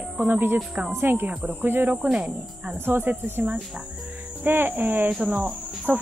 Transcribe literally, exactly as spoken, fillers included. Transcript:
この美術館をせんきゅうひゃくろくじゅうろくねんにあの創設しました。で、えー、その祖父